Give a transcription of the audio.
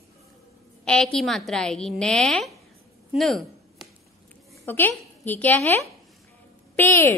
ए की मात्रा आएगी, न न। ओके, ये क्या है? पेड़।